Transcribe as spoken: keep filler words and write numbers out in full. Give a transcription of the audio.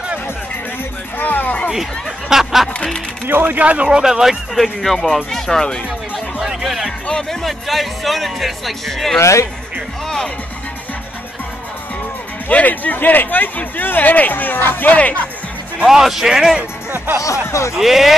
The only guy in the world that likes bacon gumballs is Charlie. Pretty good, actually. Oh, it made my diet soda taste like shit. Right? Oh. Get it! Get it! Why'd you do that? Get it! Get it! Oh, sharing it? Yeah!